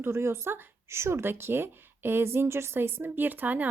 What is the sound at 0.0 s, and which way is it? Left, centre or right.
Speech, right.